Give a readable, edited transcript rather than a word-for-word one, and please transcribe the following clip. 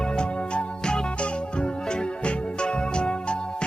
(no speech)